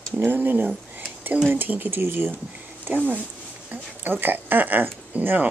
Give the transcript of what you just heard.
No, no, no. Come on, Tinka Doo Doo. Come on. Okay. No.